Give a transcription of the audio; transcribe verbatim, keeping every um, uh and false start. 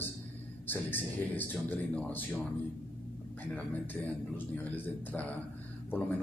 Se le exige gestión de la innovación y generalmente en los niveles de entrada por lo menos.